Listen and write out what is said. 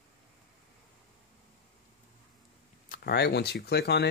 Alright, once you click on